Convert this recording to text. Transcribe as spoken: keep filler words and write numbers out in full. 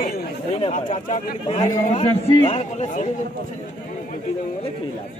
Jersey.